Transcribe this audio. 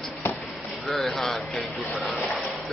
Very hard getting good bananas.